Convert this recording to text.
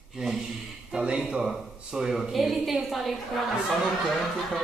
Gente, talento, ó, sou eu aqui. Ele tem o talento pra mim. Só no canto.